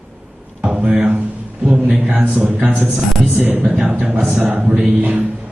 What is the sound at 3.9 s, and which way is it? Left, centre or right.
Speech, right.